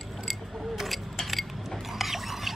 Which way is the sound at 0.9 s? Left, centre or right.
Centre.